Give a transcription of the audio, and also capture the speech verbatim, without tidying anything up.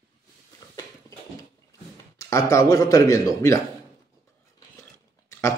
Hasta el hueso está hirviendo, mira. Hasta